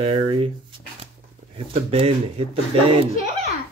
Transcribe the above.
Hit the bin. Hit the bin. I can't.